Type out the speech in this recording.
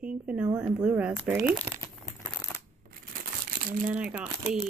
Pink vanilla and blue raspberry. And then I got the